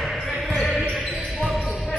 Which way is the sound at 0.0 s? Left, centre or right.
Centre.